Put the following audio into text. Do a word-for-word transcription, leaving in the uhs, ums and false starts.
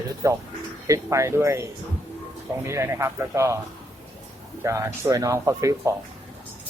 เดี๋ยวจบคลิปไปด้วย ตรงนี้เลยนะครับ แล้วก็ จะช่วยน้องเขาซื้อของ